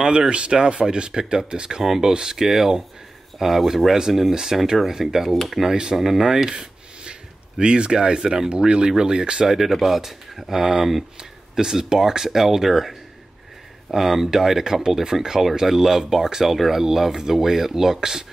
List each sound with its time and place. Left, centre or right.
0.0 s speech: right
9.6 s speech: centre
13.9 s speech: centre